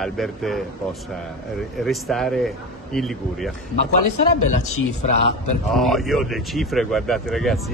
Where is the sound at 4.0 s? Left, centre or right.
Left.